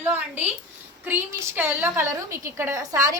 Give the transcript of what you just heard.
అండి, creamish yellow colour. మీకు ఇక్కడ శారీ.